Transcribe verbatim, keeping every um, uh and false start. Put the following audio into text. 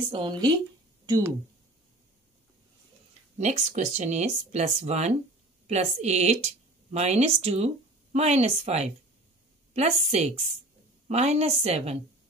Only two. Next question is plus one, plus eight, minus two, minus five, plus six, minus seven,